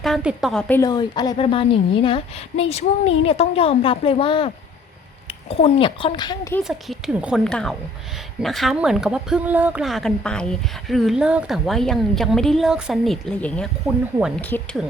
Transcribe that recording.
การติดต่อไปเลยอะไรประมาณอย่างนี้นะ ในช่วงนี้เนี่ยต้องยอมรับเลยว่า คุณเนี่ยค่อนข้างที่จะคิดถึงคนเก่า นะคะ เหมือนกับว่าเพิ่งเลิกลากันไป หรือเลิกแต่ว่ายังไม่ได้เลิกสนิทอะไรอย่างเงี้ย คุณหวนคิดถึง